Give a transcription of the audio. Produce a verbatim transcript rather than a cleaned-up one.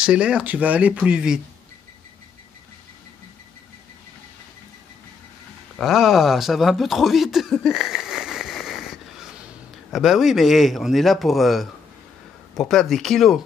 Accélère, tu vas aller plus vite. Ah, ça va un peu trop vite. Ah bah oui, mais on est là pour, euh, pour perdre des kilos.